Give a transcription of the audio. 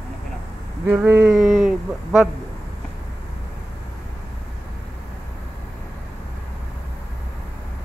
Very bad.